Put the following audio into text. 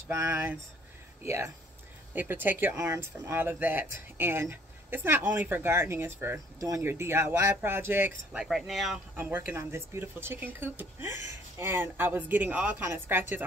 Vines. Yeah, they protect your arms from all of that. And it's not only for gardening, it's for doing your DIY projects. Like right now, I'm working on this beautiful chicken coop, and I was getting all kind of scratches.